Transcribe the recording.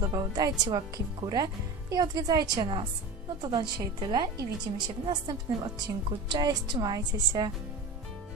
Dajcie łapki w górę i odwiedzajcie nas. No to na dzisiaj tyle i widzimy się w następnym odcinku. Cześć, trzymajcie się!